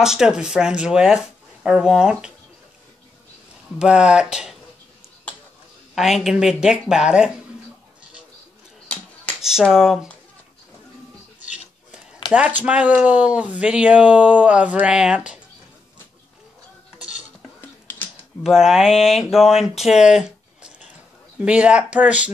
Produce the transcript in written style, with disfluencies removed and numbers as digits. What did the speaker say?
I'll still be friends with, or won't. But I ain't gonna be a dick about it. So that's my little video of rant. But I ain't going to be that person.